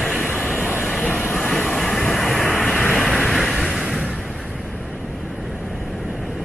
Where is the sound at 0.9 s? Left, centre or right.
Left.